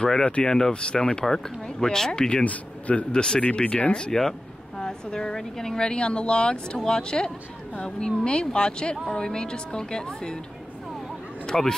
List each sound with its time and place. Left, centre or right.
0.0 s speech: centre
2.4 s speech: left
11.4 s speech: centre